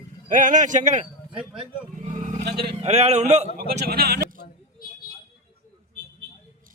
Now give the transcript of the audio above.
ఏ అన్నా శంకర్, అరే ఆడ ఉండు.